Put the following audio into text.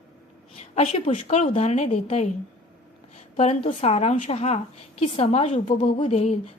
अशी पुष्कळ उदाहरणे देता येईल. परंतु सारांश हा की समाज उपभोगू देईल.